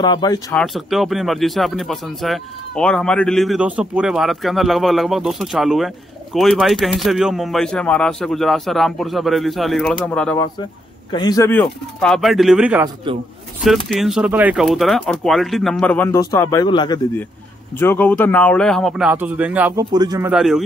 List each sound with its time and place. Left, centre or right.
0.0 s speech: centre
0.6 s speech: centre
11.1 s speech: centre
19.8 s speech: centre